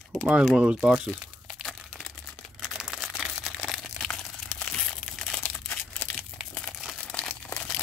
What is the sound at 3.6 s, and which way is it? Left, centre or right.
Crumpling, centre.